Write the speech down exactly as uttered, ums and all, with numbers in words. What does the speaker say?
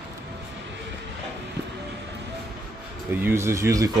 They use this usually for